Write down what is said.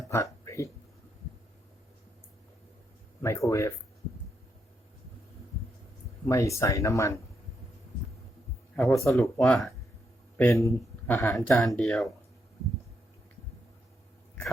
ผัดพริก ไมโครเวฟ ไม่ใส่น้ำมัน เราก็สรุปว่า เป็นอาหารจานเดียว